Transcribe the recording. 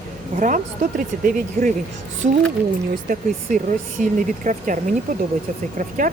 Грам 139 гривень. Сулугуні, ось такий сир розсільний від Крафтяр. Мені подобається цей крафтяр.